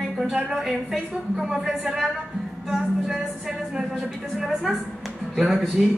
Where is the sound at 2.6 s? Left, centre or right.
Centre.